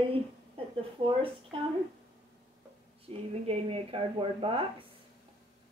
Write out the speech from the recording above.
At the florist counter. She even gave me a cardboard box.